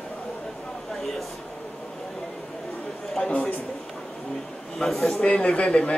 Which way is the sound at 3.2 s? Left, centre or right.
Left.